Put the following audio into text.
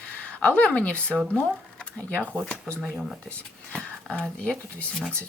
Але мені все одно, я хочу познайомитись. Є тут 18.